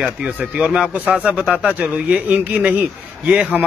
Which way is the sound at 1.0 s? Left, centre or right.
Right.